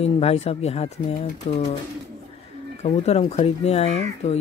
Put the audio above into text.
इन भाई साहब के हाथ में है। तो कबूतर हम खरीदने आए हैं। तो।